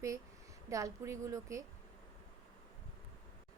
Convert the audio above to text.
ডালপুরিগুলোকে।